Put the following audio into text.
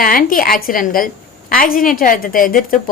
Anti ஆக்சிடென்ட்கள் ஆக்சிஜனேற்ற அழுத்தத்தை எதிர்த்து.